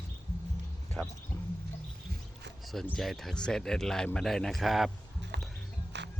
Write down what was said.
ครับ สนใจทักแชท add ไลน์มาได้นะครับ